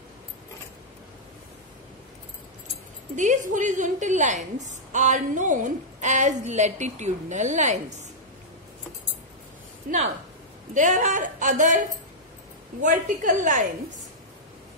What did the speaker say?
These horizontal lines are known as latitudinal lines. Now, there are other vertical lines.